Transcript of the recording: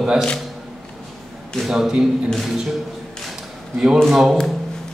Best with our team in the future. We all know.